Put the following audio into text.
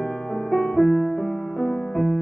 (no speech)